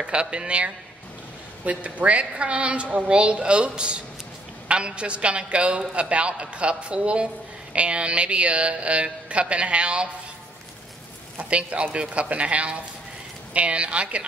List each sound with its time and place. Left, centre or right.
0.0 s a man's voice: right
11.5 s speech: right